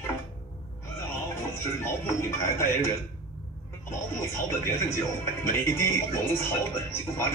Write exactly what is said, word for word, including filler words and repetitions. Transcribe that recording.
大家好，我是毛铺品牌代言人，毛铺草本年份酒，美的荣草本精华。